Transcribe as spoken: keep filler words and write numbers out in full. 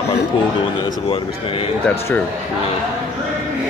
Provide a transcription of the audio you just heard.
By the pool doing this, if the weather was staying. That's true. You know.